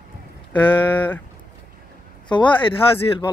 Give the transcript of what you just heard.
فوائد هذه.